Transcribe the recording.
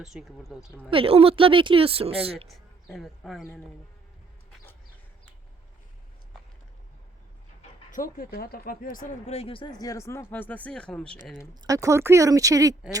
Çünkü burada oturmaya. Böyle umutla bekliyorsunuz. Evet. Evet, aynen öyle. Çok kötü. Hatta kapıyı açsanız burayı görseniz yarısından fazlası yıkılmış evin. Ay korkuyorum içeri. Evet.